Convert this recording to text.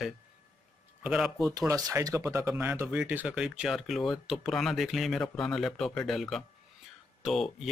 है। अगर आपको थोड़ा साइज का पता करना है तो वेट इसका करीब 4 किलो है। तो पुराना देख लें, मेरा पुराना लैपटॉप है डेल का, तो ये।